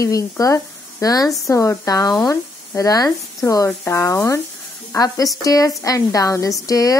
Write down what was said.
Periwinkle runs through town, runs through town, upstairs and downstairs.